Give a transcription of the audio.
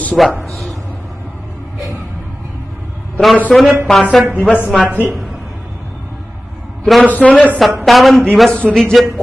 ઉસ્વા. 365 દિવસમાંથી 357 દિવસ સુધી જે